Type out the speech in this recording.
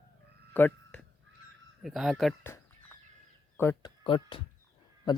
Cut, એક આ cut cut cut.